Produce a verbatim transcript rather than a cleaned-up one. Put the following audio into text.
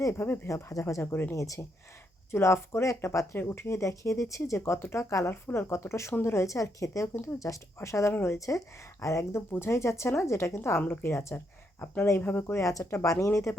এভাবে ভাজা ভাজা করে নিয়েছি। চুলা অফ করে একটা পাত্রে উঠিয়ে দেখিয়ে দিচ্ছি যে কতটা কালারফুল আর কতটা সুন্দর হয়েছে, আর খেতেও কিন্তু জাস্ট অসাধারণ হয়েছে। আর একদম বোঝাই যাচ্ছে না যেটা কিন্তু আমলকির আচার। আপনারা এইভাবে করে আচারটা বানিয়ে নিতে।